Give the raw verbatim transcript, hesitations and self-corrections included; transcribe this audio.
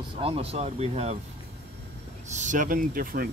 On the side we have seven different